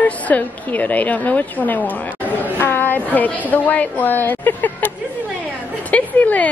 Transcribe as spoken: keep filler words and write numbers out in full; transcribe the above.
They're so cute. I don't know which one I want. I picked the white one. Disneyland. Disneyland.